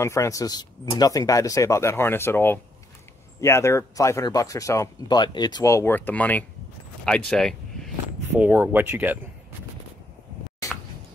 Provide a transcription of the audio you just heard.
Francis, nothing bad to say about that harness at all. Yeah, they're 500 bucks or so, but it's well worth the money, I'd say, for what you get.